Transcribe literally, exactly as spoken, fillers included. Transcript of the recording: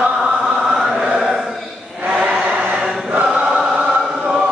Honor and the